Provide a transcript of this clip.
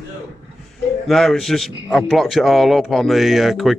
No, it's just I've blocked it all up on the quick.